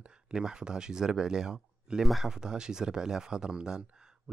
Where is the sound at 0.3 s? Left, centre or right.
Centre.